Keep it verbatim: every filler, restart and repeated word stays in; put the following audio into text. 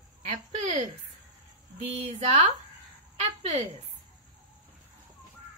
Apples. These are apples.